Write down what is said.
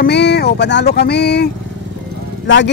Kami, o panalo kami. Lagi.